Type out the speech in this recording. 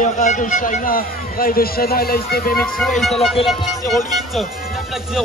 Ride China, Ride China, la STBMX Race, alors que la plaque 08, la plaque